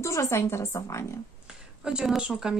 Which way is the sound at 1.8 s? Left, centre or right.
Centre.